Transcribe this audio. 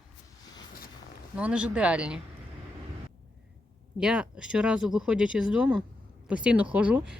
Ну, вони ж ідеальні. Я щоразу, виходячи з дому, постійно ходжу.